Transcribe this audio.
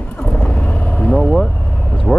You know what? It's worth